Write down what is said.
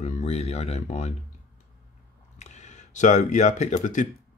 Really, I don't mind. So yeah, I picked up, I did.